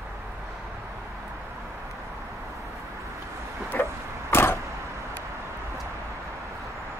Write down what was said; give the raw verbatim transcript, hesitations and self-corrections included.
(no speech)